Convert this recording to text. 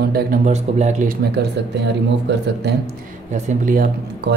Contact numbers को black list में कर सकते हैं या रिमूव कर सकते हैं, या सिंपली आप कॉल।